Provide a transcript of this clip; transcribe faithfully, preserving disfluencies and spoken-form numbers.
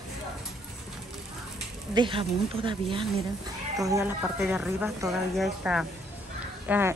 De jabón todavía, miren, todavía la parte de arriba todavía está, eh,